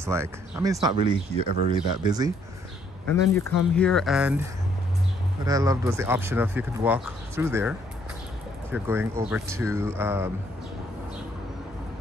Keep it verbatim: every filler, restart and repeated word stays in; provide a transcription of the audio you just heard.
Like, I mean, it's not really you're ever really that busy. And then you come here, and what I loved was the option of you could walk through there if you're going over to um,